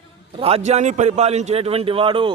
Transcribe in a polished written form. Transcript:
రాజ్యాన్ని పరిపాలించేటువంటి వాడు.